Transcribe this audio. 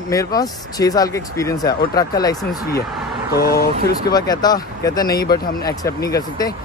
मेरे पास 6 साल का एक्सपीरियंस है और ट्रक का लाइसेंस भी है। तो फिर उसके बाद कहता नहीं बट हम एक्सेप्ट नहीं कर सकते।